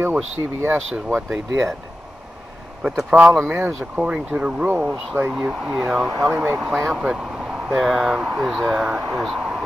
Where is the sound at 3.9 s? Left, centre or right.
Centre.